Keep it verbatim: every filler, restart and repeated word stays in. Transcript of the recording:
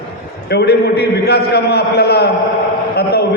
एवढी मोठी विकास कामं आपल्याला आता उभी.